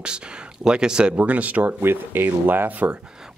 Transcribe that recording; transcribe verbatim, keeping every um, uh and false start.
Like I said, we're gonna start with a laugher.